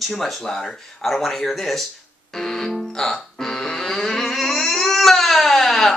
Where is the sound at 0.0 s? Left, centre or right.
Centre.